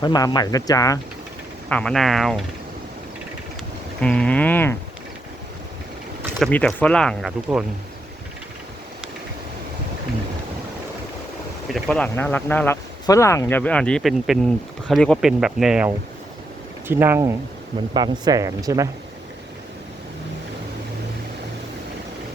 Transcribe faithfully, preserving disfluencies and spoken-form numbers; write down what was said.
ค่อยมาใหม่นะจ๊ะ อ่ามะนาว อืม จะมีแต่ฝรั่งอ่ะทุกคน อืม มีแต่ฝรั่งน่ารักน่ารัก ฝรั่งเนี่ยอันนี้เป็นเป็นเขาเรียกว่าเป็นแบบแนว ที่นั่งเหมือนบางแสนใช่ไหม